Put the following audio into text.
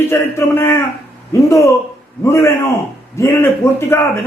చరిత్రమునే ఇందు నుడివెను. దీనిని పూర్తిగా.